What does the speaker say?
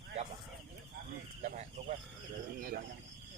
จับ จับให้ลงไป